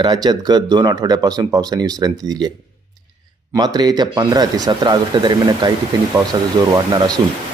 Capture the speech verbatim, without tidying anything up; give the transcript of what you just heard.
राज्यात गत दोन आठवड्यापासून पावसाने विश्रांती दिली आहे. मात्र येत्या पंधरा ते सतरा ऑगस्ट दरम्यान काही ठिकाणी पावसाचा जोर वाढणार असून.